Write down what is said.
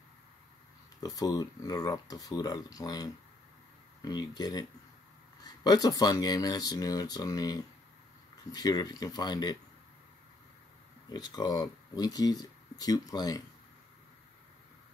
The food, it'll drop the food out of the plane, and you get it. But it's a fun game, and it's new. It's on the computer if you can find it. It's called Winky's Cute Plane.